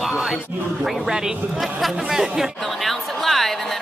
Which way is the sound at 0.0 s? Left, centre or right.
Centre.